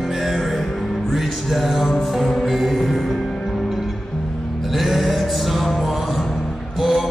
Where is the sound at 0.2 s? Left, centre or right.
Centre.